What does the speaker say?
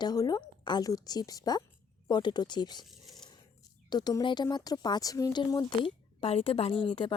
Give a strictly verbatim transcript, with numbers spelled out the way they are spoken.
এটা হলো আলুর চিপস বা পটেটো চিপস। তো তোমরা এটা মাত্র পাঁচ মিনিটের মধ্যেই বাড়িতে বানিয়ে নিতে পারো।